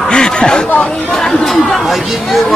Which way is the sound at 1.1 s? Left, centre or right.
Centre.